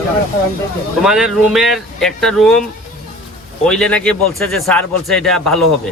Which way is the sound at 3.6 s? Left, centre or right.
Centre.